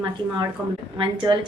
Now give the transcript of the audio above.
మాకు మామిడి కొమ్మలు మంచి వాళ్ళు.